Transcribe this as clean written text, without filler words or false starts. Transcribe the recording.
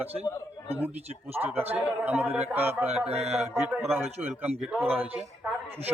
কাছে ডুবুরডি চেকপোস্টের কাছে আমাদের একটা গেট করা হয়েছে, welcome gate করা হয়েছে।